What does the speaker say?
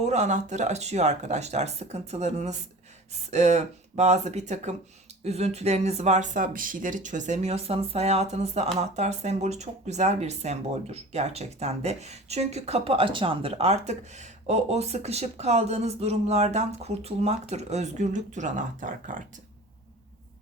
Anahtarı açıyor arkadaşlar. Sıkıntılarınız, bazı bir takım üzüntüleriniz varsa, bir şeyleri çözemiyorsanız hayatınızda anahtar sembolü çok güzel bir semboldür gerçekten de. Çünkü kapı açandır. Artık o sıkışıp kaldığınız durumlardan kurtulmaktır, özgürlüktür anahtar kartı.